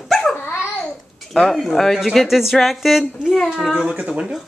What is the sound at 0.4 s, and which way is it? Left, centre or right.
Babbling, left.